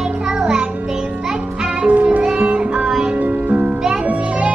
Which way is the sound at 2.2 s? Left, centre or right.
Right.